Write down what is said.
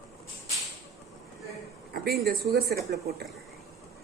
அப்படியே இந்த சுகர் சிரப்பில் போட்டுறேன்.